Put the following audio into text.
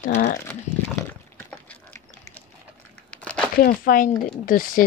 That. Couldn't find the scissors.